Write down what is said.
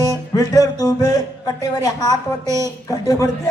Filter उभे. कटेवरी हात होते. कटेवरती.